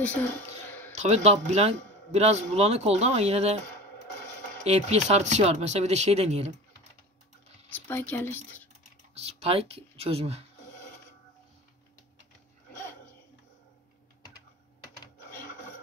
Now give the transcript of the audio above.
Tabii daha biraz bulanık oldu ama yine de FPS artışı var. Mesela bir de şey deneyelim. Spike yerleştir. Spike çözümü.